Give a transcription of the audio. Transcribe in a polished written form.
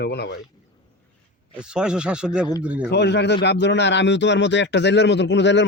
হবো না ভাই। 600-700 দিয়ে ঘুম ধরি। 600 টাকা তো গাব ধরো না, আর আমিও তোমার মতো একটা জেলার মতন কোনো জেলার।